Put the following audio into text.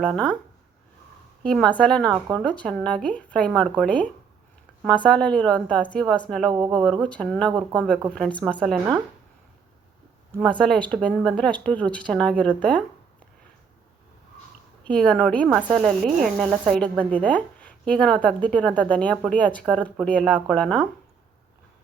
ಈ ಮಸಾಲೆನ ಹಾಕ್ಕೊಂಡು ಚೆನ್ನಾಗಿ ಫ್ರೈ ಮಾಡ್ಕೊಳ್ಳಿ. ಮಸಾಲೆಲಿರುವಂಥ ಹಸಿ ವಾಸನೆ ಎಲ್ಲ ಹೋಗೋವರೆಗೂ ಚೆನ್ನಾಗಿ ಹುರ್ಕೊಬೇಕು ಫ್ರೆಂಡ್ಸ್ ಮಸಾಲೆನ. ಮಸಾಲೆ ಎಷ್ಟು ಬೆಂದು ಬಂದರೆ ಅಷ್ಟು ರುಚಿ ಚೆನ್ನಾಗಿರುತ್ತೆ. ಈಗ ನೋಡಿ, ಮಸಾಲೆಯಲ್ಲಿ ಎಣ್ಣೆಲ್ಲ ಸೈಡಿಗೆ ಬಂದಿದೆ. ಈಗ ನಾವು ತೆಗ್ದಿಟ್ಟಿರೋಂಥ ಧನಿಯಾ ಪುಡಿ, ಅಚ್ಕಾರದ ಪುಡಿ ಎಲ್ಲ ಹಾಕ್ಕೊಳ್ಳೋಣ.